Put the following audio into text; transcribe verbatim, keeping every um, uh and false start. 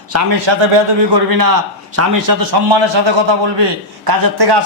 স্বামীর সাথে বেয়াদবি করবি না, স্বামীর সাথে সম্মানের সাথে কথা বলবি। কাজের থেকে।